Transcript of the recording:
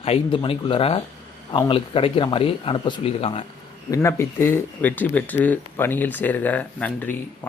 5 மணிக்குள்ளார அவங்களுக்கு கிடைக்கிற மாதிரி அனுப்ப சொல்லியிருக்காங்க. விண்ணப்பித்து வெற்றி பெற்று பணியில் சேருக. நன்றி.